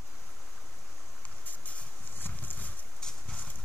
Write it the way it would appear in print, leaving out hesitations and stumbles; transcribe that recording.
(no speech)